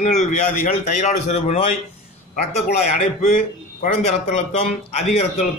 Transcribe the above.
வியாதிகள், தைராய்டு சுரப்பு நோய், இரத்த குழாய் அடைப்பு, குறைந்த இரத்த அழுத்தம், அதிக இரத்த அழுத்தம்.